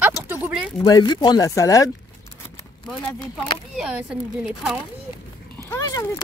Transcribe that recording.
Ah, pour te gobelet. Vous m'avez vu prendre la salade? Bah, on n'avait pas envie, ça nous donnait pas envie. Ah, j'avais.